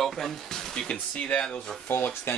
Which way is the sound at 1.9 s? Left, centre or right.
Left.